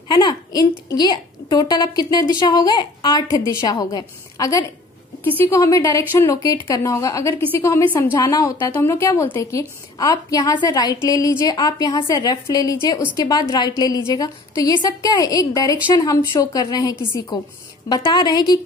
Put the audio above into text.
है ना। ये टोटल अब कितने दिशा हो गए? 8 दिशा हो गए। अगर किसी को हमें डायरेक्शन लोकेट करना होगा, अगर किसी को हमें समझाना होता है तो हम लोग क्या बोलते हैं कि आप यहाँ से राइट ले लीजिए, आप यहाँ से लेफ्ट ले लीजिए, उसके बाद राइट ले लीजिएगा। तो ये सब क्या है, एक डायरेक्शन हम शो कर रहे हैं, किसी को बता रहे हैं कि।